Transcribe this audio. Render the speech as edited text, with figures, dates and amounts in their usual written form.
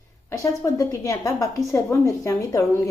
अशाच पद्धतीने आता बाकी सर्व मिरच्या मी तळून घेते.